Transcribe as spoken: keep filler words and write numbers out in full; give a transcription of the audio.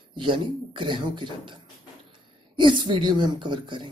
यानी ग्रहों के रतन। इस वीडियो में हम कवर करेंगे।